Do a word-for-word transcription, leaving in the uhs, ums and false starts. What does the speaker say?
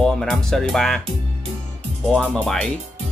M năm series ba, Bo M bảy.